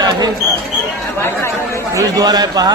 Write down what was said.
आहे, प्रवेशद्वार आहे पहा.